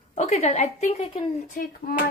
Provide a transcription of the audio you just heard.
Okay guys, I think I can take my